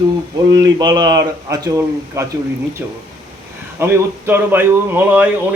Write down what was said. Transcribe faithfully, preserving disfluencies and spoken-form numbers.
পল্লীবালার আঁচল কাচুরি নিচর। আমি উত্তর বায়ু মলয়।